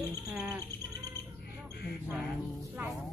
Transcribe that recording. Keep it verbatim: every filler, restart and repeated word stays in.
ห้า สามสอง